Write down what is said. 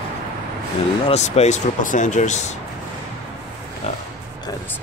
And a lot of space for passengers.